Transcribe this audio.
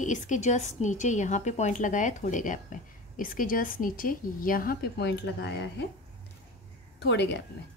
इसके जस्ट नीचे यहाँ पे पॉइंट लगाया है थोड़े गैप में, इसके जस्ट नीचे यहाँ पे पॉइंट लगाया है थोड़े गैप में।